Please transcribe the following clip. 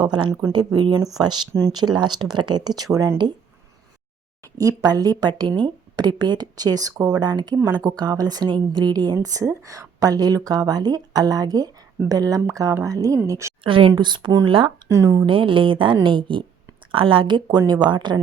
కావాలనుకుంటే వీడియోను ఫస్ట్ నుంచి లాస్ట్ వరకు అయితే చూడండి. ఈ పల్లీ పట్టిని ప్రిపేర్ చేసుకోవడానికి మనకు కావలసిన ఇంగ్రీడియంట్స్ పల్లీలు కావాలి, అలాగే బెల్లం కావాలి, నెక్స్ట్ 2 స్పూన్ల నూనె లేదా నెయ్యి, అలాగే కొన్ని వాటర్.